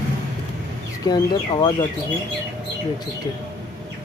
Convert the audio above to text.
इसके अंदर आवाज़ आती है, देख सकते हैं।